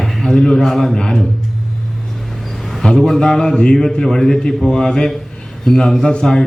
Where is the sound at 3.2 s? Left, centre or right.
Centre.